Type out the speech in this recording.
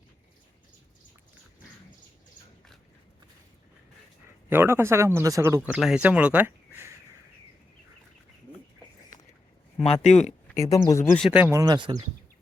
एवढा कसा काय मुंदा सगळं उकरला ह्याच्यामुळं काय? माती एकदम भुसभुशीत आहे म्हणून असेल.